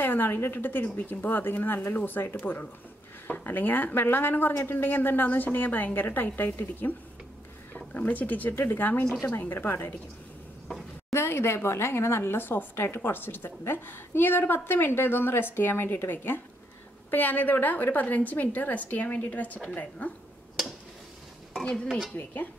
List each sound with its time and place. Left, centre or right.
0.0 s a woman's voice: left
4.6 s a woman's voice: left
4.8 s a woman's voice: left
11.1 s a woman's voice: left
22.1 s a woman's voice: left